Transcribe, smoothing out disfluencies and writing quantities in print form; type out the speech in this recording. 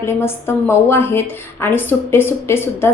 आपले मस्त मऊ आहेत आणि सुट्टे सुट्टेसुद्धा.